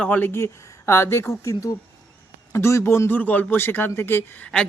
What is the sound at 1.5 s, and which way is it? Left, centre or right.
Speech, left.